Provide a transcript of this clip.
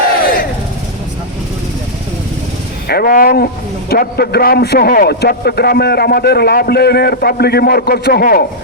এবং চট্টগ্রাম সহ, চট্টগ্রামের আমাদের লাভ লেনের তাবলিগি মরকজ সহ।